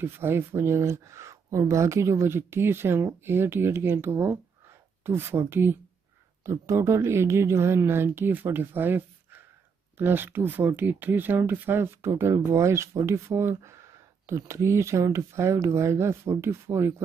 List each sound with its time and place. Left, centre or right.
0.0 s speech: right